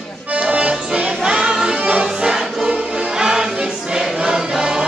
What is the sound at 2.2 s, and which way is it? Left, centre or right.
Choir, centre.